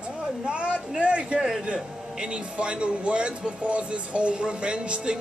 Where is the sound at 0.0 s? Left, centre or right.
Right.